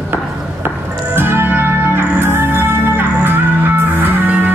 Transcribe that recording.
(no speech)